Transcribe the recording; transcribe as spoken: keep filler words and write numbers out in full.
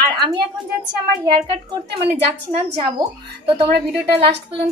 আর আমি এখন যাচ্ছি আমার হেয়ার কাট করতে, মানে যাচ্ছি না, যাবো। তো তোমরা ভিডিওটা লাস্ট পর্যন্ত।